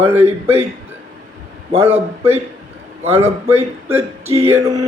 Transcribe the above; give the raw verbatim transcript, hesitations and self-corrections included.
வளைப்பை வளப்பை வளப்பைத் தச்சி எனும்.